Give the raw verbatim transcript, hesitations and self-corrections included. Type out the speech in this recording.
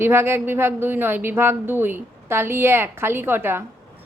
বিভাগ এক, বিভাগ দুই নয়, বিভাগ দুই, তালি এক, খালি কটা?